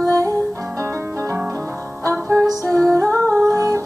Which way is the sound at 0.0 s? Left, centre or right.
Right.